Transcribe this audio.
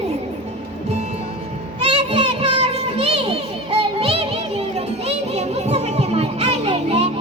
Ben size taarruz değil, ölmeyi biliyorum deyince Mustafa Kemal ellerine.